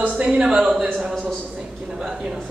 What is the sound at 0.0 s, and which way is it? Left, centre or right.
Speech, right.